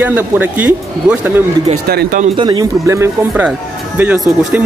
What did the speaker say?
Anda por aqui gosta mesmo de gastar, então não tem nenhum problema em comprar. Vejam só, gostei.